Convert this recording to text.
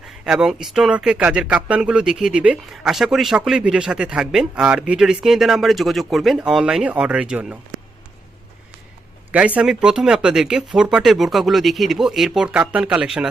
এবং স্টোন ওয়ার্কের কাজের কাপ্তানগুলো দেখিয়ে দিবে। আশা করি সকলেই ভিডিওর সাথে থাকবেন আর ভিডিওর স্ক্রিনে দেওয়া নাম্বারে যোগাযোগ করবেন অনলাইনে অর্ডারের জন্য। গাইস, আমি প্রথমে আপনাদেরকে ফোর পার্টের বোরকাগুলো দেখিয়ে দিব, এরপর কাপ্তান কালেকশন।